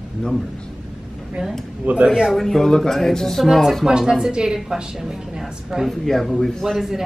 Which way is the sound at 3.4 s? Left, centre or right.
Centre.